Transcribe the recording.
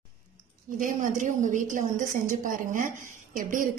இதே மாதிரி உங்கள் வீட்டில் வந்து செஞ்சு பாருங்கள், எப்படி இருக்கு.